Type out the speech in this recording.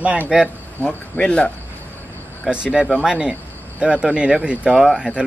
มาตั้งแต่หัวเว็นแล้ว ก็สิได้ประมาณนี้ แต่ว่าตัวนี้เดี๋ยวก็สิเจาะให้ทะลุ